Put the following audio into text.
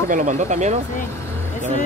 Me lo mandó también, ¿no? Sí.